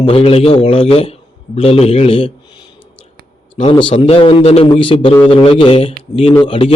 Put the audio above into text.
ಮಹಿಳೆಗೆ ಒಳಗೆ ಬಿಡಲು ಹೇಳಿ, ನಾನು ಸಂಧ್ಯಾವಂದನೆ ಮುಗಿಸಿ ಬರುವುದರೊಳಗೆ ನೀನು ಅಡಿಗೆ.